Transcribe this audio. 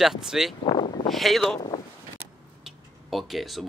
Chatsvi. Hej då! Okej, så.